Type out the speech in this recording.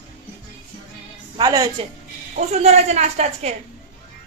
ভালো হয়েছে, খুব সুন্দর হয়েছে নাচটা আজকে।